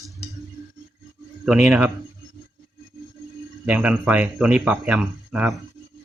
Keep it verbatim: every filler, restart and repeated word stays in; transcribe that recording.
ตัวนี้นะครับ แรงดันไฟตัวนี้ปรับแอมป์นะครับ